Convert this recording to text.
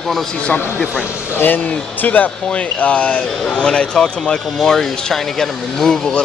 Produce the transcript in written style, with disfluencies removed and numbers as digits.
Going to see something different. And to that point, when I talked to Michael Moore, he was trying to get him to move a little.